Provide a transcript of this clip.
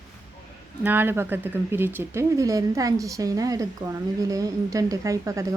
4 பக்கத்துக்கும் பிரிச்சுட்டு இதிலேருந்து 5 செயினாக எடுக்கணும். இதில் ரெண்டு கை பக்கத்துக்கு.